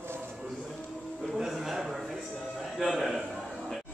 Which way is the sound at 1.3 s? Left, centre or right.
Centre.